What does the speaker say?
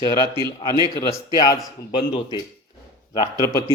शहरातील अनेक रस्ते आज बंद होते. राष्ट्रपती.